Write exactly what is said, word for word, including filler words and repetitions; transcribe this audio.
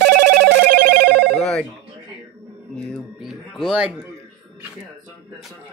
Be good. You be good.